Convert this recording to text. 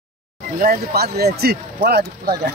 இங்கெல்லாம் இருந்து பார்த்து போடா.